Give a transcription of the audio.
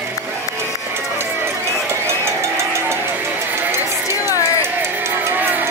There's Stuart.